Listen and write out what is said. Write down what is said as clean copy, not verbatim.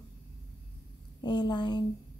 A line.